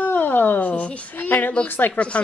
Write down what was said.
Oh, and it looks like Rapunzel.